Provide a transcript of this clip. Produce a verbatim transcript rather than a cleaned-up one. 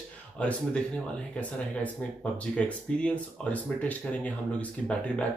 और इसमें देखने वाले हैं कैसा रहेगा इसमें पबजी का एक्सपीरियंस, और इसमें टेस्ट करेंगे हम लोग इसकी बैटरी बैकअप।